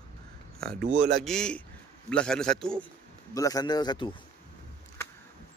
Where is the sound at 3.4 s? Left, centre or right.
Centre.